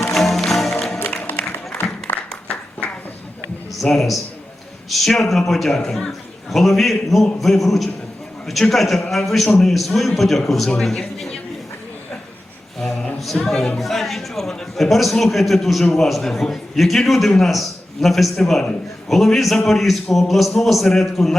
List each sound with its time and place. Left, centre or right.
0.1 s music: centre
0.9 s music: left
3.8 s a man's voice: centre
4.9 s a man's voice: centre
13.1 s music: centre
13.4 s a man's voice: centre